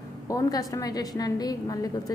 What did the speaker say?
Own customization అండి, మళ్ళీ గుర్తు.